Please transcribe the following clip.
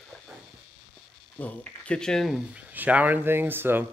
Little kitchen, shower and things. So